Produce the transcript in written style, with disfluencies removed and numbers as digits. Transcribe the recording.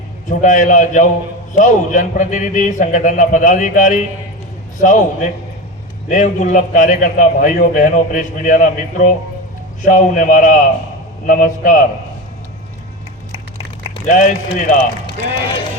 ચૂંટાયેલા સૌ જનપ્રતિનિધિ, સંગઠનના પદાધિકારી, સૌ દેવદુર્લભ કાર્યકર્તા ભાઈઓ, બહેનો, પ્રેસ મીડિયાના મિત્રો, સૌને મારા નમસ્કાર. જય શ્રી રામ.